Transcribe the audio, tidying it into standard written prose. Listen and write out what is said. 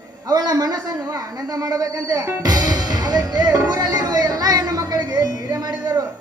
ಅವಳ ಮನಸ್ಸನ್ನು ಆನಂದ ಮಾಡಬೇಕಂತೆ. ಅದಕ್ಕೆ ಊರಲ್ಲಿರುವ ಎಲ್ಲ ಹೆಣ್ಣು ಮಕ್ಕಳಿಗೆ ಸೀರೆ ಮಾಡಿದರು.